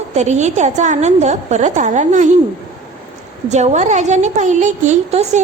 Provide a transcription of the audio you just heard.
तरीही त्याचा आनंद परत आला नाही. जेव्हा राजाने पाहिले की तो